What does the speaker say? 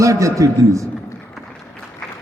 Getirdiniz.